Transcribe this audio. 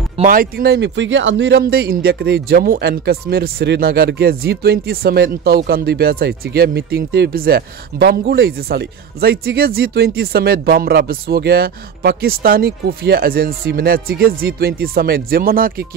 Mai tingnai mipui ge anui ram dei India kedei Jammu and Kashmir Srinagar ge G20 Summit ntau kanduibe zai chige meeting tewbe ze bam gu lei ze sa lei. Zai chige G20 Summit bam rabe suage Pakistani khufia agencyme ne chige G20 Summit ziemmena keki